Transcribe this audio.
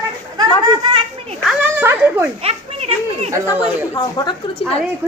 Party কই? এক minute, এক মিনিট। হঠাৎ করে। আরে।